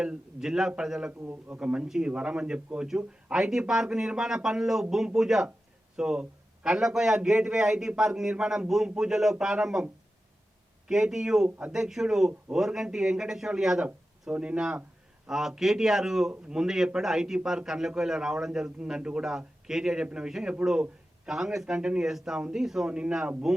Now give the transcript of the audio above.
జిల్లా ప్రజలకు ఒక మంచి వరం అని చెప్పుకోవచ్చు. IT park నిర్మాణ పనులు భూమి పూజ. So Kandlakoya gateway IT park నిర్మాణం భూమి పూజలో ప్రారంభం. కేటీయు అధ్యక్షుడు ఓరుగంటి వెంకటేశ్వర్లు యాదవ్. సో నిన్న కేటీఆర్ ముందే చెప్పాడు, IT park కండ్లకోయలో రావడం జరుగుతుందంటూ కూడా కేటీఆర్ చెప్పిన విషయం ఎప్పుడు కాంగ్రెస్ కంటిన్యూ చేస్తూ ఉంది. సో నిన్న భూమి